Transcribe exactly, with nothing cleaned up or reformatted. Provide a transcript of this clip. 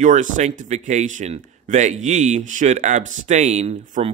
Your sanctification, that ye should abstain from